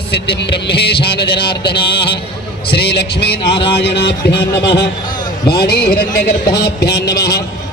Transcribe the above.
సిద్ధిం బ్రహ్మేశాన జనార్దనాః. శ్రీ లక్ష్మీనారాయణాభ్యాం నమః. వాణీ హిరణ్యగర్భాభ్యాం నమః.